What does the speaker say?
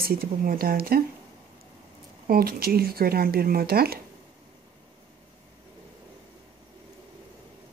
Bu modelde. Oldukça ilgi gören bir model.